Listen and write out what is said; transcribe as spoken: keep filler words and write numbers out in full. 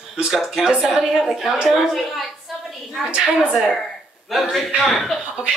Who's got the countdown? Does somebody have the countdown? Oh my God, somebody What time is it? Eleven fifty-nine. Okay.